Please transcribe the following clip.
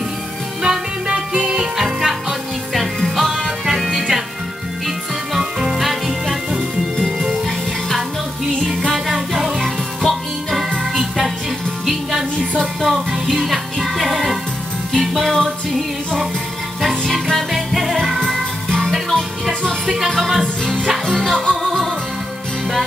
豆まき赤鬼さん、大竹ちゃん、いつもありがとう。あの日からよ、恋のイタチ銀紙そっと開いて気持ちを確かめて、誰もいたちも素敵なロマンスしちゃうの。